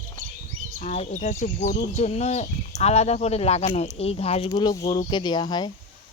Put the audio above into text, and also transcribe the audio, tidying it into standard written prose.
আর এটা হচ্ছে গরুর জন্য আলাদা করে লাগানো, এই ঘাসগুলো গরুকে দেওয়া হয়।